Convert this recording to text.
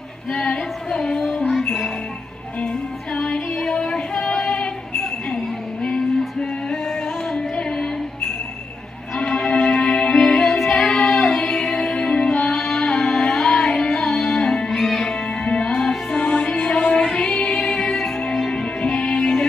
That it's colder inside your head and the winter of death. I will tell you I love you. The love song your ears.